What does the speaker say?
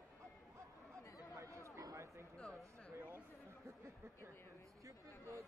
It might just be my thinking that's way off. Stupid.